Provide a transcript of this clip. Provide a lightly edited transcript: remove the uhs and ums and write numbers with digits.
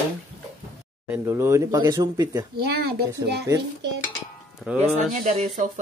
Main dulu, ini pakai sumpit ya? Ya, biar tidak lengket. Terus biasanya dari sofa.